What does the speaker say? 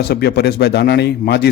ધારાસભ્ય પરેશભાઈ ધાનાણી, માજી